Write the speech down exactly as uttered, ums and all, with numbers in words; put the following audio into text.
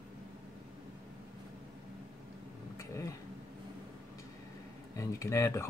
Okay. And you can add the